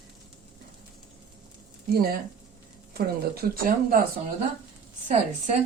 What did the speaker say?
Yine fırında tutacağım. Daha sonra da servise.